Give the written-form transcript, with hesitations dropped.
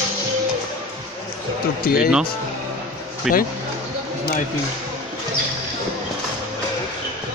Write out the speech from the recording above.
38. Vidno? Vidno. Hej? 19.